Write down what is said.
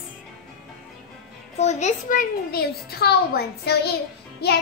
For this one, there's tall ones, so yeah,